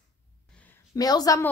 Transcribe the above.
Meus amores,